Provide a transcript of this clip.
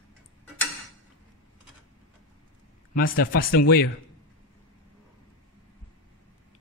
Must fasten well.